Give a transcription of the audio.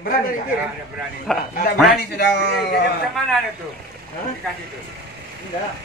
Berani kah? Tidak berani. Tidak berani sudah. Jadi macam mana tu? Hah? Dikasih tu. Tidak.